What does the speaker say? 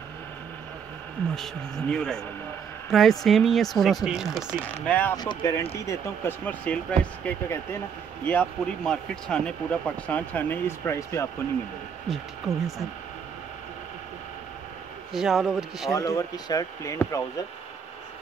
माशाल्लाह। New arrival. Price same ही है, 1650। मैं आपको गारंटी देता हूँ, customer sale price क्या क्या कहते हैं ना, ये आप पूरी मार्केट छाने, पूरा पाकिस्तान छाने, इस प्राइस पे आपको नहीं मिलेगी। जी ठीक हो गया सर। ये ऑल ओवर की shirt. All over की shirt, plane trouser.